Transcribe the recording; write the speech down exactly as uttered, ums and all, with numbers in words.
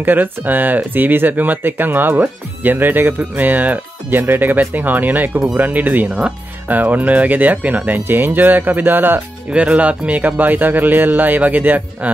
කරොත් සී බී සැපයුමත් එක්කන් ආවොත් ජෙනරේටර් එක මේ ජෙනරේටර් එක පැත්තෙන් හානි වෙනවා, එක්ක පුපුරන්න ඉඩ තියෙනවා. ඔන්න ඔය වගේ දෙයක් වෙනවා. දැන් චේන්ජ් එකක් අපි දාලා ඉවරලා අපි මේකක් භාවිතා කරලා ඉවරලා ඒ වගේ දෙයක්.